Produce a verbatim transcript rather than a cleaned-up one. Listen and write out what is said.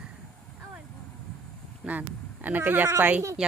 นั่น อันนั้นก็อยากไปอยาก